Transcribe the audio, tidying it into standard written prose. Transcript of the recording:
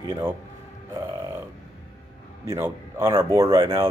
On our board right now,